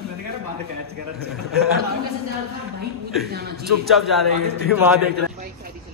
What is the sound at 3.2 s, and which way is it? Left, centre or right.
Speech, right.